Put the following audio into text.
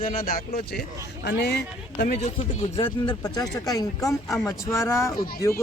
દાખલો છે. અને તમે જોશો તો ગુજરાતની અંદર 50% ઇન્કમ આ મછુઆરા ઉદ્યોગો.